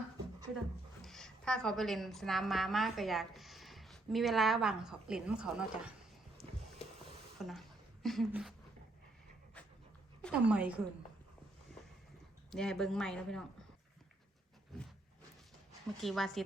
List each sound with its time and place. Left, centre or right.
1.0 s a woman's voice: centre
7.3 s a sound: centre
8.0 s speech: centre
10.2 s speech: centre
11.7 s a sound: centre
12.5 s speech: centre
16.0 s speech: centre